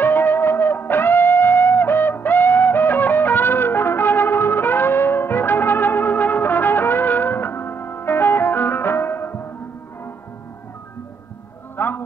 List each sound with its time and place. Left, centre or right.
0.0 s music: left
11.7 s music: left